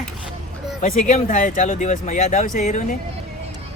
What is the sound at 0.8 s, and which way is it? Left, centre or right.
Speech, left.